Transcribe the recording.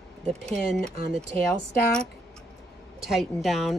The pin on the tailstock, tighten down